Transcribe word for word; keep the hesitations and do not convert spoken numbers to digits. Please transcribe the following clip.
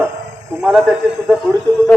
तुम्हाला त्याची सुद्धा थोडीशी सुद्धा.